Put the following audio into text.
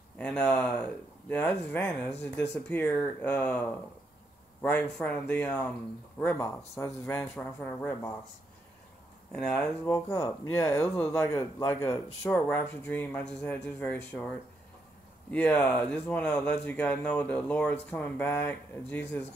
And yeah, I just vanished. I just disappeared right in front of the red box. I just vanished right in front of the red box. And I just woke up. Yeah, it was like a short rapture dream I just had, just very short. Yeah, I just want to let you guys know the Lord's coming back. Jesus